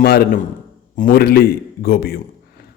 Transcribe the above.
മാരനും മുരളി ഗോപിയും.